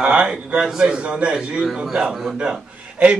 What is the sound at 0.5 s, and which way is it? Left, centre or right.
Speech, centre.